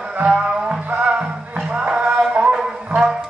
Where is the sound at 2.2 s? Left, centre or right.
Right.